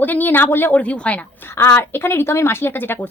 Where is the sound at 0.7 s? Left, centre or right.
Left.